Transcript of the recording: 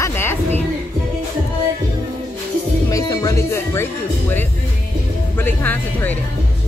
Not nasty. Made some really good grape juice with it. Really concentrated.